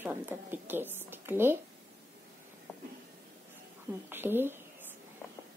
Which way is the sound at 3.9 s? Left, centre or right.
Centre.